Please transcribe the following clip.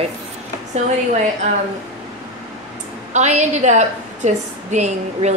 So anyway, I ended up just being really